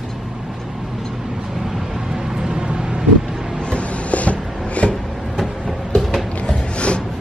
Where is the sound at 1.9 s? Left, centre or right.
Centre; by 3.0 s right.